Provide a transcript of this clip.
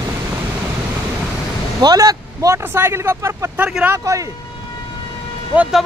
बोले मोटरसाइकिल के ऊपर पत्थर गिरा कोई, वो दब।